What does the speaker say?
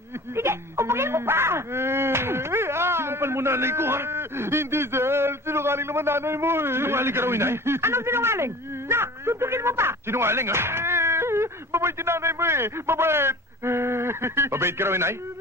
Sige, ubukin mo pa! Sinampal mo nanay ko, ha? Hindi, sir. Sinungaling naman nanay mo eh. Sinungaling ka raw, inay? Anong sinungaling? Nak, suntukin mo pa! Sinungaling, ha? Mabait yung nanay mo eh. Mabait. Mabait ka raw, inay?